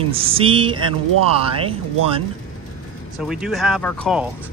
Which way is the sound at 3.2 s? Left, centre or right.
Centre.